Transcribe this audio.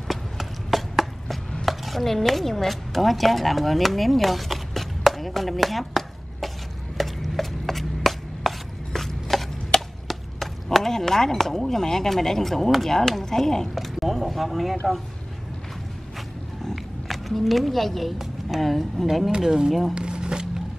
Có nêm nếm gì không mẹ? Có chứ, làm rồi nêm nếm vô. Rồi cái con đem đi hấp. Con lấy hành lá trong tủ cho mẹ, coi mẹ để trong tủ nó dở lên thấy rồi. Muỗng bột ngọt này nha con. Nêm nếm gia vị. Ừ, con để miếng đường vô.